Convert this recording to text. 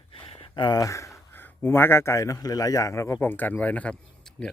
หมูหมากาไก่เนาะหลาย ๆ อย่างเราก็ป้องกันไว้นะครับเนี่ย